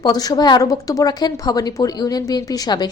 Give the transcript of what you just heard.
পথসভায় আরও বক্তব্য রাখেন ভবানীপুর ইউনিয়ন বিএনপির সাবেক